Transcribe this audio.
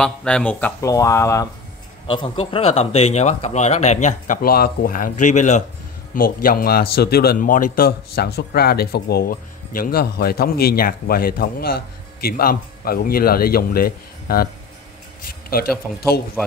Vâng, đây là một cặp loa ở phân khúc rất là tầm tiền nha bác, cặp loa rất đẹp nha, cặp loa của hãng JBL, một dòng Student Monitor sản xuất ra để phục vụ những hệ thống nghe nhạc và hệ thống kiểm âm, và cũng như là để dùng để ở trong phòng thu và.